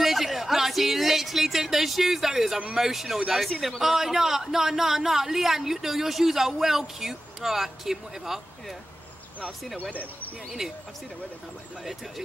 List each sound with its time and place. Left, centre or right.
0.0 s speech: centre
9.8 s speech: left
10.6 s speech: centre